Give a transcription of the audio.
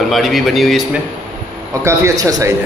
अलमारी भी बनी हुई है इसमें और काफ़ी अच्छा साइज़ है।